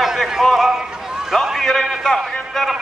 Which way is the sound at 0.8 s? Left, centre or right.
Centre.